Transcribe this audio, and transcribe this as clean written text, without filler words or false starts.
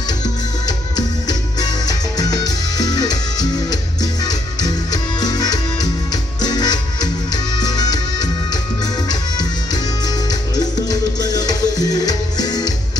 A esta hora está llamando mi ex.